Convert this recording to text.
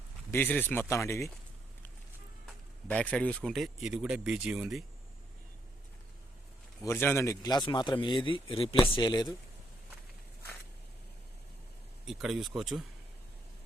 Be series మొత్తం అండి ఇవి. బ్యాక్ సైడ్ చూసుకుంటే ఇది కూడా బీజీ ఉంది. ఒరిజినల్ అండి. గ్లాస్ మాత్రం ఏది రీప్లేస్ చేయలేదు. ఇక్కడ చూసుకోవచ్చు.